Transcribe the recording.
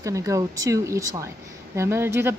Going to go to each line. Then I'm going to do the